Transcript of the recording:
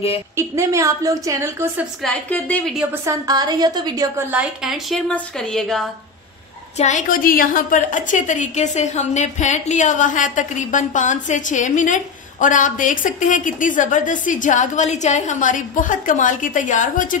इतने में आप लोग चैनल को सब्सक्राइब कर दें। वीडियो पसंद आ रही है तो वीडियो को like and share must करिएगा। चाय को जी यहाँ पर अच्छे तरीके से हमने फेंट लिया हुआ है तकरीबन 5 से 6 मिनट और आप देख सकते हैं कितनी जबरदस्त सी झाग वाली चाय हमारी बहुत कमाल की तैयार हो चुकी।